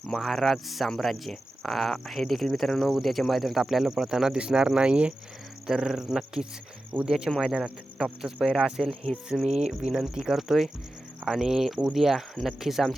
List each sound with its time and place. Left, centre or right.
0.2 s speech: centre; by 5.1 s right
5.6 s speech: centre